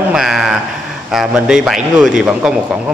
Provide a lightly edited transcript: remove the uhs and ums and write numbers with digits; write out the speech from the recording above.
Mà mình đi 7 người thì vẫn có một khoảng.